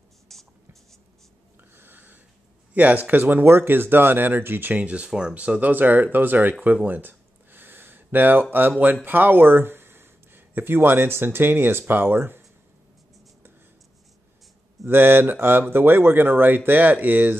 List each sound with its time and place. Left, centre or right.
0.3 s writing: centre
1.8 s a sound: right
2.7 s speech: right
5.6 s speech: right
6.6 s a sound: right
9.0 s speech: right
14.9 s speech: right